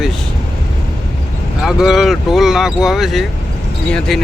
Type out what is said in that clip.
આગળ ટોલ નાકું આવે છે, અહીંયાથી.